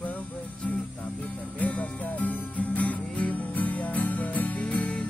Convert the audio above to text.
Membenci, tapi terbebas dari dirimu yang pergi.